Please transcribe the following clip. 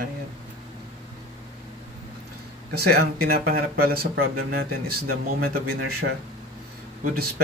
Ayan. Kasi ang pinapahanap pala sa problem natin is the moment of inertia with respect